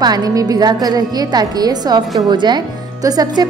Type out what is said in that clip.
पानी में भिगा कर रखिए ताकि ये सॉफ्ट हो जाए। तो सबसे